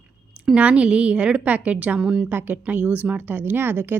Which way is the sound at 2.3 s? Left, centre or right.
Right.